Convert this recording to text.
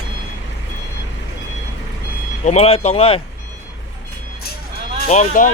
ตรงมาเลยตรงเลย ตรงตรง